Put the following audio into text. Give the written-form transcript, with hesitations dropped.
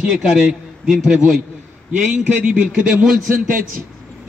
Fiecare dintre voi. E incredibil cât de mult sunteți.